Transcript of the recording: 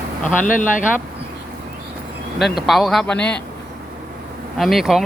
อาพันเล่นอะไรครับ เล่นกระเป๋าครับวันนี้ มีของ